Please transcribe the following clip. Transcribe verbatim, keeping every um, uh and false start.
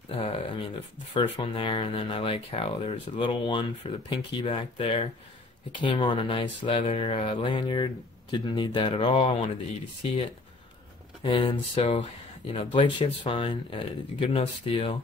Uh, I mean, the, the first one there, and then I like how there's a little one for the pinky back there. It came on a nice leather uh, lanyard. Didn't need that at all. I wanted to E D C it. And so, you know, blade shape's fine, uh, good enough steel.